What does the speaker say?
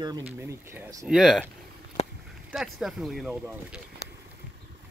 German mini castle. Yeah. That's definitely an old army base.